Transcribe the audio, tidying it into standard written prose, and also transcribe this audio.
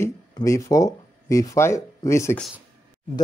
V4, V5, V6. The